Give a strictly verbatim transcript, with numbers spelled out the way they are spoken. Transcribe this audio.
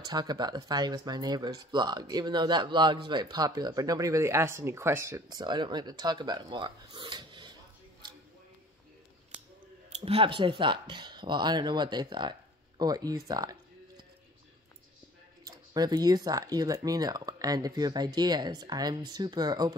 Talk about the fighting with my neighbors vlog, even though that vlog is very popular, but nobody really asked any questions, so I don't like to talk about it more. Perhaps they thought, well, I don't know what they thought, or what you thought. Whatever you thought, you let me know. And if you have ideas, I'm super open.